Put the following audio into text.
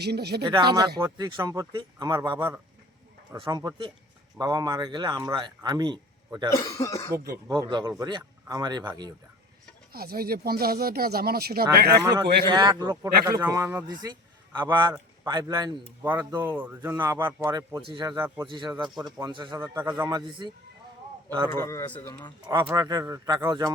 সেটা এটা আমার পৈতৃক সম্পত্তি, আমার বাবার সম্পত্তি। বাবা মারা গেলে আমি ওটা ভোগ দখল করি, আমারই ভাগই ওটা। আচ্ছা, ওই যে 50,000 টাকা জমানো সেটা? হ্যাঁ, জমানো দিছি, 1 লক্ষ টাকা জমানো দিছি। আবার পাইপলাইন বরাদ্দর জন্য আবার পরে 25,000 25,000 করে 50,000 টাকা জমা দিছি। তারপর অপারেটর টাকাও জমা।